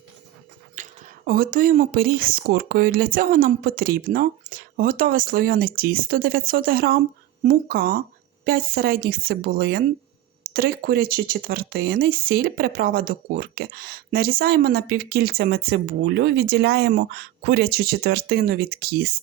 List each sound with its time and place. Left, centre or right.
0.8 s speech: right